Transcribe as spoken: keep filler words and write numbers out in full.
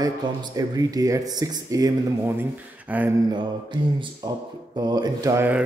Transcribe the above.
Comes every day at six A M in the morning and uh, cleans up the entire.